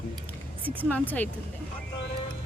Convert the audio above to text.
6 months అవుతుంది.